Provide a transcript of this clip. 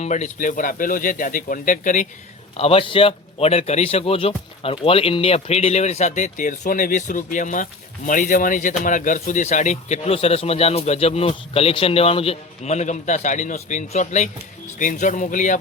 Number display ઉપર આપેલો છે, ત્યાંથી કોન્ટેક્ટ કરી અવશ્ય ઓર્ડર કરી શકો છો. અને all India free delivery સાથે 1320 રૂપિયામાં મળી જવાની છે તમારા ઘર સુધી સાડી. કેટલું સરસ મજાનું ગજબનું કલેક્શન લેવાનું છે. મનગમતા સાડીનો સ્ક્રીનશોટ લઈ સ્ક્રીનશોટ મોકલી આપો.